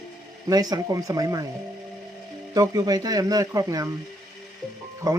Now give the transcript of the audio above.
ในสังคมสมัยใหม่ ตกอยู่ภายใต้อำนาจครอบงำของ